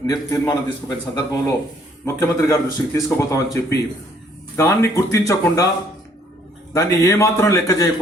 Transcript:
తీర్మానం తీసుకుపోయిన సందర్భంలో ముఖ్యమంత్రి గారి దృష్టికి తీసుకుపోతామని చెప్పి దాన్ని గుర్తించకుండా, దాన్ని ఏమాత్రం లెక్క చేయకుండా.